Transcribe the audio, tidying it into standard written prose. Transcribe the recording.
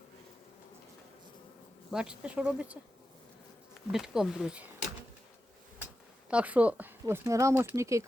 Бачите, що робиться? Битком, друзі. Так що восьмирамочники.